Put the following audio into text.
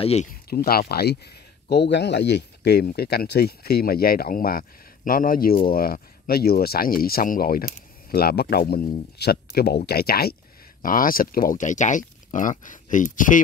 Gì chúng ta phải cố gắng là gì, kìm cái canxi khi mà giai đoạn mà nó vừa xả nhị xong rồi đó, là bắt đầu mình xịt cái bộ chạy trái đó, xịt cái bộ chạy trái đó. Thì khi